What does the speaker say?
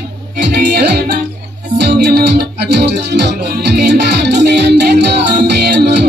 Atute.